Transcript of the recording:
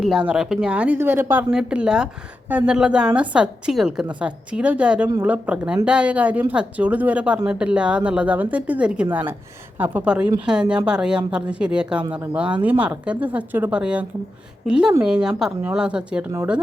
ഇല്ല എന്ന് പറയും. അപ്പം ഞാനിതുവരെ പറഞ്ഞിട്ടില്ല എന്നുള്ളതാണ് സച്ചി കേൾക്കുന്നത്. സച്ചിയുടെ വിചാരം ഇവള് പ്രഗ്നന്റായ കാര്യം സച്ചിയോട് ഇതുവരെ പറഞ്ഞിട്ടില്ല എന്നുള്ളത് അവൻ തെറ്റിദ്ധരിക്കുന്നതാണ്. അപ്പോൾ പറയും, ഞാൻ പറയാം, പറഞ്ഞ് ശരിയാക്കാമെന്ന് പറയുമ്പോൾ, ആ നീ മറക്കരുത് സച്ചിയോട് പറയാം. ഇല്ലമ്മേ ഞാൻ പറഞ്ഞോളാം സച്ചിയേട്ടനോട്.